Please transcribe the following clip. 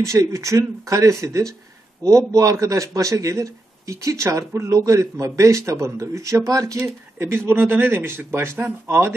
Şey 3'ün karesidir. Hop, bu arkadaş başa gelir. 2 çarpı logaritma 5 tabanında 3 yapar ki biz buna da ne demiştik baştan? A.